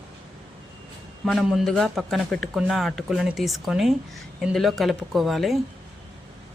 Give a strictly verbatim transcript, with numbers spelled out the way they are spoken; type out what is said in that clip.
మనం ముందుగా పక్కన పెట్టుకున్న అటుకులని తీసుకొని ఇందులో కలుపుకోవాలి.